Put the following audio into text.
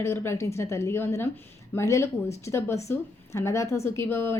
గారు ప్రకటించిన తల్లికి వందనం, మహిళలకు ఉచిత బస్సు, అన్నదాత సుఖీభవ.